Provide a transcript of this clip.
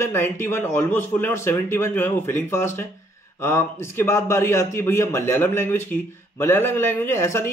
है, 91 almost full है और 71 जो है वो फिलिंग फास्ट है। इसके बाद बारी आती है भैया मलयालम लैंग्वेज की। मलयालम लैंग्वेज में ऐसा नहीं।